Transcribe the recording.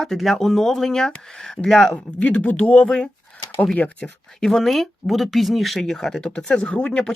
Для оновлення, для відбудови об'єктів. І вони будуть пізніше їхати. Тобто це з грудня.